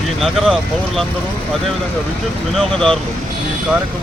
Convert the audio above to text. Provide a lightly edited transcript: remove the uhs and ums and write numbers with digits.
ఈ నగర పౌరులందరూ, అదేవిధంగా విద్యుత్ వినియోగదారులు ఈ కార్యక్రమం.